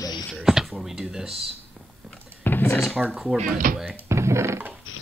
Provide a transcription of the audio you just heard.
Ready first before we do this. This is hardcore, by the way.